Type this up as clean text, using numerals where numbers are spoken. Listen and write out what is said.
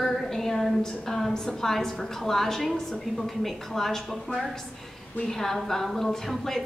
And supplies for collaging, so people can make collage bookmarks. We have little templates.